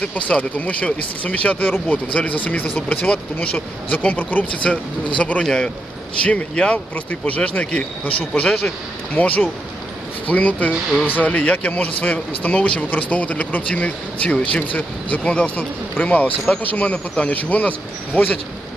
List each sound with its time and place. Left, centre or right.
0.1 s speech: left
4.6 s a man's voice: left